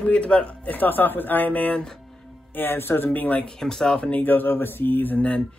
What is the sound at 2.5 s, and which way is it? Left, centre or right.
Speech, left.